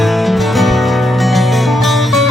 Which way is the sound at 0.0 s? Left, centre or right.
Centre.